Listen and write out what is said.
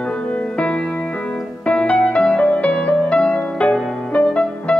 (no speech)